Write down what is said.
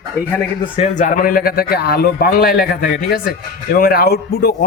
এইখানে কিন্তু sell Germany লেখা থাকে, আলো বাংলায় লেখা থাকে, ঠিক আছে? এবং এর আউটপুটও।